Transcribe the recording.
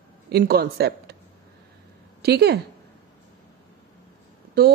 in concept. ठीक है, तो।